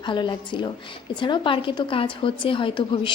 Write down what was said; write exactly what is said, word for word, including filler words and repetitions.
ভালো লাগছিল। এছাড়াও পার্কে তো কাজ হচ্ছে, হয়তো ভবিষ্যতে।